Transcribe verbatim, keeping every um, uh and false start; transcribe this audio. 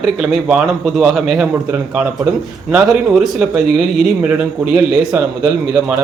ஞாயிற்றுக்கிழமை வானம் பொதுவாக மேகமூட்டத்துடன் காணப்படும். நகரின் ஒரு சில பகுதிகளில் இடி மின்னலுடன் கூடிய லேசான முதல் மிதமான.